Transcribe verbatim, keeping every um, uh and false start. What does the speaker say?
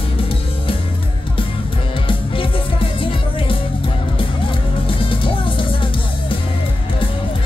Give this guy a tambourine. Who else knows how to play?